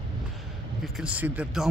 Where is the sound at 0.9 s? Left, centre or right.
Centre.